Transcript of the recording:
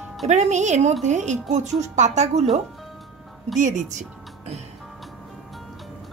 এবার আমি এর মধ্যে এই কচুর পাতাগুলো দিয়ে দিচ্ছি।